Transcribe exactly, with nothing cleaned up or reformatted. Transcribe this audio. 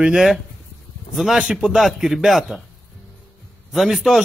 Не? За наші податки, ребята. Замість того,